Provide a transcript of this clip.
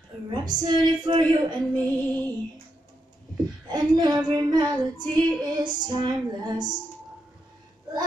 A rhapsody for you and me, and every melody is timeless.